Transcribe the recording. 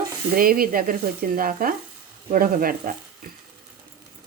Gravy దగ్గరకు వచ్చిన దాకా ఉడకబెడతా.